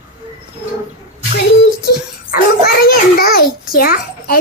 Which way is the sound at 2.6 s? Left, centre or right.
Left.